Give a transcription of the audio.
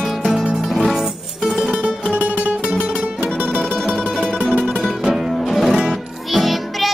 Siempre.